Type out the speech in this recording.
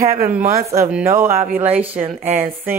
Having months of no ovulation and seeing